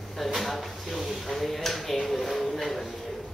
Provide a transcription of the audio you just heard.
สวัสดีครับ ชื่อวุฒิครับวันนี้เล่นเพลงอยู่ตรงนี้ในวันนี้